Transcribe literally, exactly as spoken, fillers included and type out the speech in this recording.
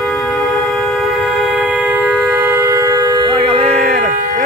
Olá, galera!